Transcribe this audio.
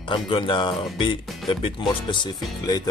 I'm gonna be a bit more specific later.